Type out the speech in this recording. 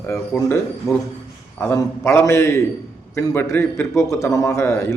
கொண்டு அதன் பழமையை பின்பற்றி பிற்போக்குத்தனமாக.